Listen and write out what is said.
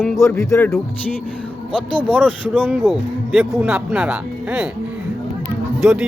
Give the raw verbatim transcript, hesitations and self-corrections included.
সুড়ঙ্গর ভিতরে ঢুকছি, কত বড় সুড়ঙ্গ দেখুন আপনারা। হ্যাঁ, যদি।